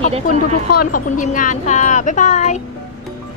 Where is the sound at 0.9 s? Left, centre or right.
Left.